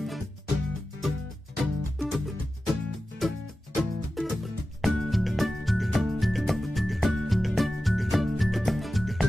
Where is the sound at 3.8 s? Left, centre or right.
Centre.